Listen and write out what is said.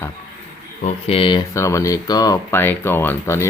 ครับ โอเคสำหรับวันนี้ก็ไปก่อนตอนนี้